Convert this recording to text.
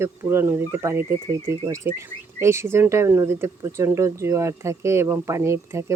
পুরো নদীতে পানিতে থই থই করছে। এই সিজনটা নদীতে প্রচণ্ড জোয়ার থাকে এবং পানি থাকে।